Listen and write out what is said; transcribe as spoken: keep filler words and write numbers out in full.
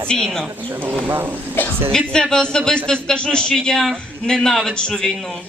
Від себе особисто скажу, що я ненавиджу війну.